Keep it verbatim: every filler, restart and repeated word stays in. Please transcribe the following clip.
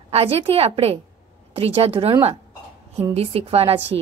આજેથી આપણે ત્રીજા ધોરણમાં હિન્દી શીખવાના છીએ.